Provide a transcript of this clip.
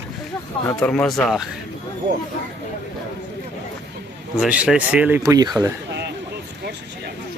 На тормозах. Зайшли, сіли і поїхали.